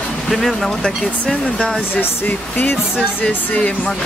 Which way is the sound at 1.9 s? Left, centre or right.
Left.